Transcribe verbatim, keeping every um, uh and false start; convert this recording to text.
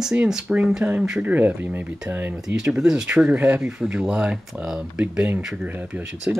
Seeing springtime Trigger Happy, maybe tying with Easter, but this is Trigger Happy for July. Uh, Big Bang Trigger Happy, I should say.